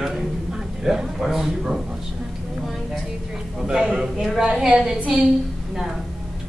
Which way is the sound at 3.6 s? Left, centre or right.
Centre.